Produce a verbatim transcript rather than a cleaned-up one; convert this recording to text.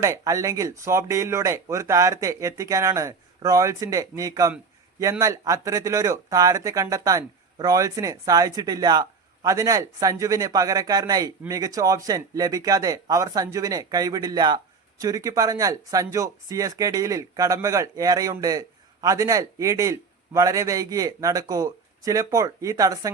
അല്ലെങ്കിൽ സ്വാപ്പ് ഡീലിലൂടെ ഒരു താരത്തെ എത്തിക്കാനാണ് റോയൽസിന്റെ നീക്കം. എന്നാൽ അത്തരത്തിലൊരു താരത്തെ കണ്ടെത്താൻ റോയൽസിന് സാധിച്ചിട്ടില്ല. അതിനാൽ സഞ്ജുവിന് പകരക്കാരനായി മികച്ച ഓപ്ഷൻ ലഭിക്കാതെ അവർ സഞ്ജുവിനെ കൈവിടില്ല. ചുരുക്കി പറഞ്ഞാൽ സഞ്ജു C S K ഡീലിൽ കടമ്പകൾ ഏറെയുണ്ട്. അതിനാൽ ഈ ഡീൽ വളരെ വൈകിയേ നടക്കൂ. ചിലപ്പോൾ ഈ തടസ്സങ്ങൾ.